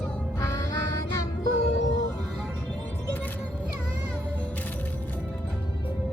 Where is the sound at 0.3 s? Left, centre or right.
Left.